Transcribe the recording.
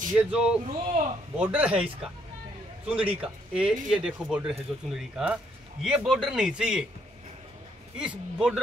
ये जो बॉर्डर है इसका चुंदड़ी का, ये देखो बॉर्डर है जो चुंदड़ी का, ये बॉर्डर नहीं चाहिए। इस बॉर्डर।